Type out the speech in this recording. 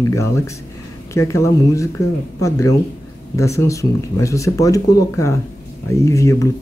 Galaxy, que é aquela música padrão da Samsung. Mas você pode colocar aí via Bluetooth.